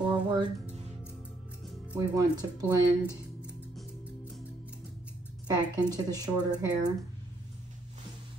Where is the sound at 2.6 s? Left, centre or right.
Centre.